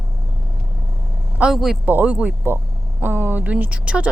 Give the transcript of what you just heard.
아이고 이뻐, 아이고 이뻐. 눈이 축 처져.